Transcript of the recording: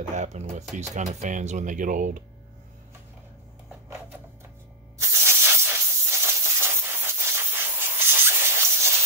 Happen with these kind of fans when they get old.